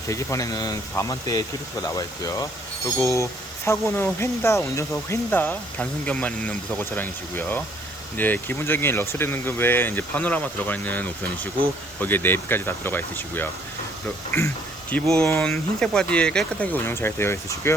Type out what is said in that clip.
계기판에는 4만대의 키로수가 나와 있고요. 그리고 사고는 휀다, 운전석 휀다 단순견만 있는 무사고 차량이시고요. 이제 기본적인 럭셔리 등급에 이제 파노라마 들어가 있는 옵션이시고 거기에 내비까지 다 들어가 있으시고요. 그리고 기본 흰색 바디에 깨끗하게 운영 잘 되어 있으시고요.